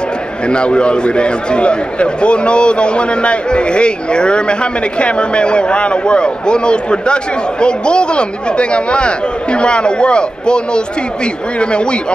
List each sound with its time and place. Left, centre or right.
0.5 s a man's voice: left